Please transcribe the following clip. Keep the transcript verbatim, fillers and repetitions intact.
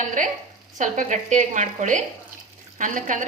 ಅಂದರೆ ಸ್ವಲ್ಪ ಗಟ್ಟಿಯಾಗಿ ಮಾಡ್ಕೊಳ್ಳಿ, ಅನ್ನಕ್ಕಂದರೆ.